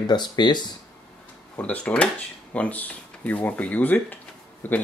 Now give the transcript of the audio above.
The space for the storage. Once you want to use it, you can.